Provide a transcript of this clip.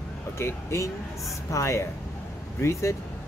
Okay, inspire. Breathe it.